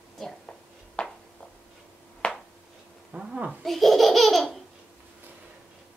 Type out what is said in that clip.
Aha.